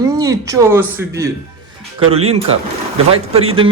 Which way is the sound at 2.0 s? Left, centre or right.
Right.